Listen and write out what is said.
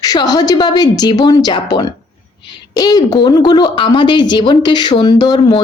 সহজভাবে জীবন যাপন। এই গুণগুলো আমাদের জীবনকে সুন্দর,